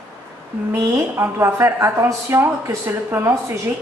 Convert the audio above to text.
Mais on doit faire attention que c'est le pronom sujet.